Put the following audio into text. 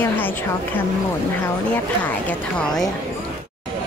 要係坐近門口呢一排嘅枱啊。